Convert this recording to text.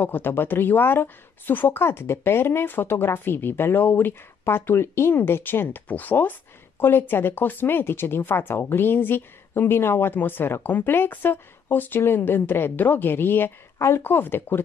Cocotă bătrâioară, sufocat de perne, fotografii bibelouri, patul indecent pufos, colecția de cosmetice din fața oglinzii, îmbinau o atmosferă complexă, oscilând între drogherie, alcov de.